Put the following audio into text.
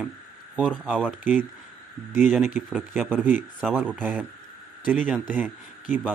और अवार्ड के दिए जाने की प्रक्रिया पर भी सवाल उठाए हैं। चलिए जानते हैं कि।